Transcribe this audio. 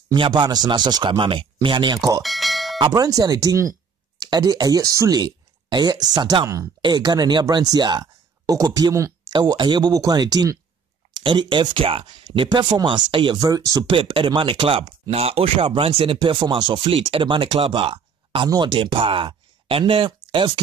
Mia baa no so na subscribe ma me. Mia ne yɛnkɔ. Aberanteɛ ne din ɛde ɛyɛ Sule ɛyɛ Saddam, ɛyɛ Ghana ni aberanteɛ a ɔkɔpie mu ɛwɔ ɛyɛ bobo kwan ne din ɛde FK a ne performance ɛyɛ very superb ɛde ma ne club. Na wohwɛ aberanteɛ ne performance of late ɛde ma ne club a, ano ɔden paa. Ɛnɛ FK.